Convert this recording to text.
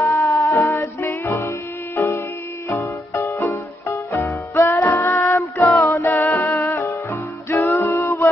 Me, but I'm gonna do.